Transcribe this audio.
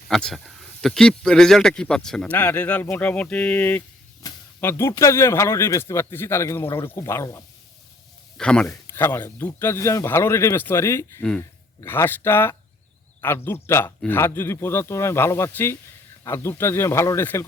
আচ্ছা, তো কি রেজাল্টটা কি পাচ্ছেন আপনি? না, রেজাল্ট মোটামুটি মানে দুধটা যদি আমি ভালো রেটে বেচতে পারতেছি তাহলে কিন্তু মোটামুটি খুব ভালো লাভ। খামারে। খাবারে দুধটা যদি আমি ভালো রেটে বেচতে পারি, ঘাসটা আর দুধটা, ঘাস যদি পর্যাপ্ত আমি ভালো পাচ্ছি আর দুধটা যদি আমি ভালো রেটে সেল।